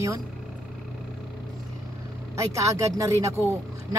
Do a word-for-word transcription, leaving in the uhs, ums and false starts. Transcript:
Ay kaagad na rin ako.